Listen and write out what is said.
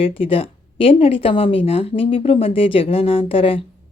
ಹೇಳ್ತಿದ್ದ. ಏನು ನಡೀತಮ್ಮ ಮೀನಾ, ನಿಮ್ಮಿಬ್ರು ಮಧ್ಯೆ ಜಗಳನ ಅಂತಾರೆ.